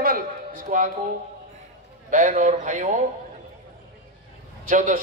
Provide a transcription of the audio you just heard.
इसको आको बहन और भाइयों, 14।